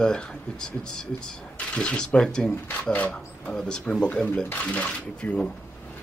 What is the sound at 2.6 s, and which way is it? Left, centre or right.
Speech, left.